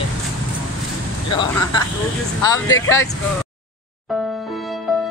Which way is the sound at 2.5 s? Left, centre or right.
Centre.